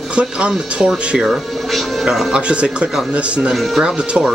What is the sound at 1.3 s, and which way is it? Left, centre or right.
Speech, centre.